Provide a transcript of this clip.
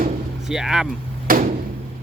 เสี่ยอาม